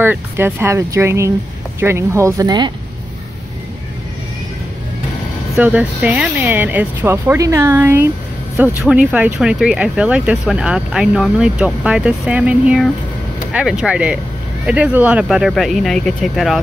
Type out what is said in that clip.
It does have a draining holes in it. So the salmon is $12.49. So $25.23. I feel like this went up. I normally don't buy the salmon here. I haven't tried it. It is a lot of butter, but you know, you could take that off.